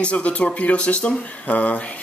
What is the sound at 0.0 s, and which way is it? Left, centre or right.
Speech, left.